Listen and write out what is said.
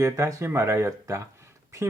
다시 말하였다. 피.